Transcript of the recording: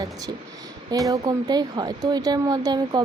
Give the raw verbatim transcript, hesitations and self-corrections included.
যাচ্ছি, এরকমটাই হয়। তো এটার মধ্যে আমি।